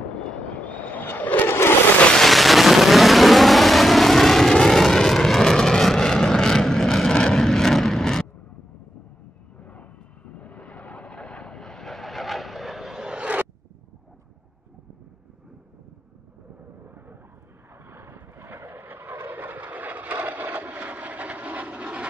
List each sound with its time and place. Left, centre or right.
0.6 s vehicle: left
1.5 s a sound: left
2.1 s a sound: centre
4.6 s vehicle: centre
9.6 s vehicle: left
11.5 s vehicle: centre
12.9 s vehicle: centre
16.8 s vehicle: right